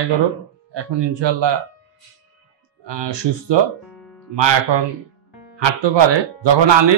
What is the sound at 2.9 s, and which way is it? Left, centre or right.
Speech, right.